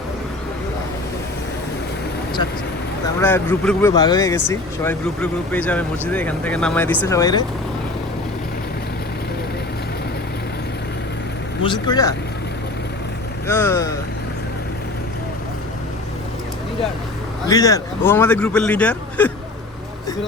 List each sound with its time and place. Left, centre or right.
3.2 s speech: centre
11.6 s speech: centre
13.5 s speech: centre
17.4 s speech: centre